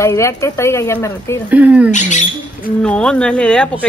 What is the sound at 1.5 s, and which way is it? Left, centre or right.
Speech, centre.